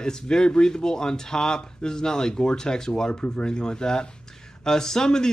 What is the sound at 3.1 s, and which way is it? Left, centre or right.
Speech, left.